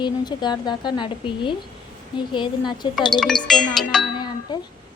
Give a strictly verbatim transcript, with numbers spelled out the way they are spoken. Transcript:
ఈ నుంచి గాడి దాకా నడిపియి, నీకు ఏది నచ్చితే అది తీసుకో నాన్న అని అంటే.